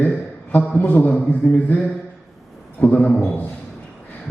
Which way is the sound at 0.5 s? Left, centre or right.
Left.